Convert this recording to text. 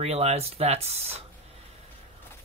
Realized that's